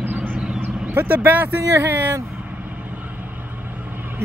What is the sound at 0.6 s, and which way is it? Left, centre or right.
Speech, right.